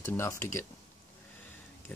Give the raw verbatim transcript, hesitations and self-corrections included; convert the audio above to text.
Enough to get get.